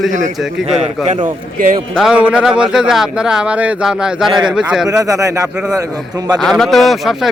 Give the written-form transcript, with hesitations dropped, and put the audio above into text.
নিচ্ছে, কি করবেন কন? কেন? তাও ওনারা বলছে যে আপনারা আমারে জানাবেন, বুঝছেন? আপনারা জানাই না, আপনারা সাংবাদিক। আমরা তো সবসময়।